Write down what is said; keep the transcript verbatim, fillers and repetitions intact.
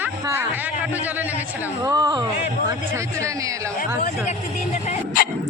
হ্যাঁ। এক হাঁটু জলে নেমেছিলাম। ও আচ্ছা। সেই তুলে নিয়ে এলাম। আচ্ছা।